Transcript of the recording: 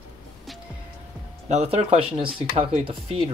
Now the third question is to calculate the feed